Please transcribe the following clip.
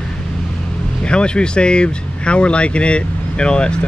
How much we've saved, how we're liking it, and all that stuff.